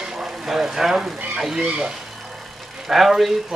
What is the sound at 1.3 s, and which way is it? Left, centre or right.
Speech, centre.